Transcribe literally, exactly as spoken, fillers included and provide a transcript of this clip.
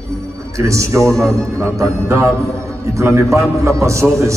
Creció la natalidad y Tlalnepantla pasó de